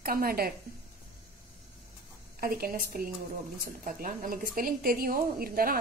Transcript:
Commander, அதுக்கு என்ன spelling வரும் அப்படின்னு சொல்லிட்டு பார்க்கலாம். நமக்கு ஸ்பெல்லிங் தெரியும், இருந்தாலும்.